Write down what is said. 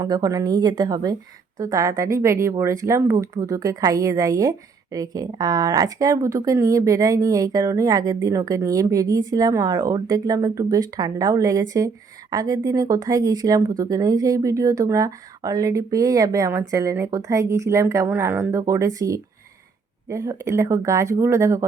আমাকে ওখানে নিয়ে যেতে হবে। তো তাড়াতাড়ি বেরিয়ে পড়েছিলাম ভুতুকে খাইয়ে দাইয়ে রেখে। আর আজকে আর ভুতুকে নিয়ে বেরাইনি এই কারণেই, আগের দিন ওকে নিয়ে বেরিয়েছিলাম আর ওর দেখলাম একটু বেশ ঠান্ডাও লেগেছে। আগের দিনে কোথায় গিয়েছিলাম ভুতুকে নিয়ে সেই ভিডিও তোমরা অলরেডি পেয়ে যাবে আমার চ্যানেলে, কোথায় গিয়েছিলাম, কেমন আনন্দ করেছি। যাই হোক, দেখো গাছগুলো দেখো।